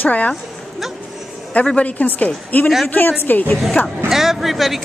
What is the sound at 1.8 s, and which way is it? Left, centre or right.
A woman's voice, left.